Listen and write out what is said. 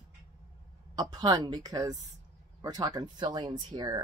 a pun because we're talking fillings here.